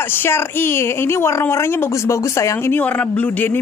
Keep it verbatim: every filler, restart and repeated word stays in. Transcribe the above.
Syari. Ini warna-warnanya bagus-bagus sayang. Ini warna blue denim.